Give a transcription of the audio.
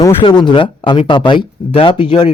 নমস্কার বন্ধুরা, আমি পাপাই, the pigeon.